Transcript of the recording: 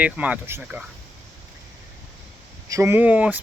Маточниках. Чому?